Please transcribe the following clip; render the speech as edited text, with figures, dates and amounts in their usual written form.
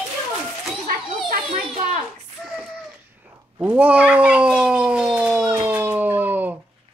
Because that looks like my box. Whoa!